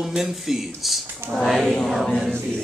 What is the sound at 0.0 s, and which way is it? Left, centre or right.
A man's voice, centre.